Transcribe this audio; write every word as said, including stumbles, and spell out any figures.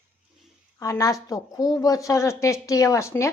આ નાસ્તો ખૂબ જ સરસ ટેસ્ટી એવા સ્નેક.